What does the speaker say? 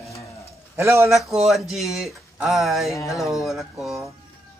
Hello, anak ko, Angie. Hi. Hello, anak ko.